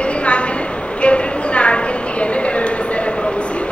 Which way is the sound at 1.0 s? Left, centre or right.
Left.